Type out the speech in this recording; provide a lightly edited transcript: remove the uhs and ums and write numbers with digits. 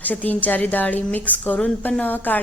अशा तीन चारी डाळी मिक्स करून पण काळी.